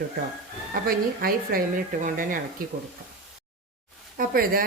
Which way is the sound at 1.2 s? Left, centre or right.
Right.